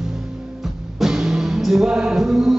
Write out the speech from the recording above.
Do I groove?